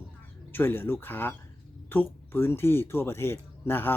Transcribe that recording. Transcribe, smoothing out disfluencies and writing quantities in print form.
ช่วยเหลือลูกค้า ทุกพื้นที่ทั่วประเทศนะครับ